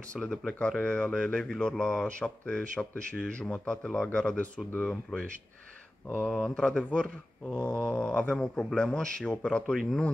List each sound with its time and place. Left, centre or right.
0.1 s speech: centre